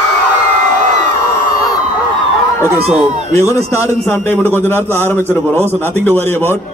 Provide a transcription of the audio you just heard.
Okay, so we are going to start in some time. இன்னும் கொஞ்ச நேரத்துல ஆரம்பிச்சிட போறோம். So nothing to worry about.